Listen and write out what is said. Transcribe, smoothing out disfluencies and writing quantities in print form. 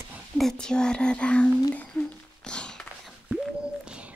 that you are around.